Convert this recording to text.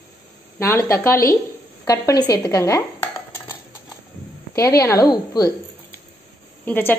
4 தக்காளி கட் பண்ணி சேர்த்துக்கங்க. தேவையான அளவு உப்பு. இந்த